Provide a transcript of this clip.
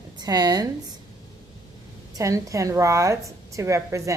tens, 10 rods to represent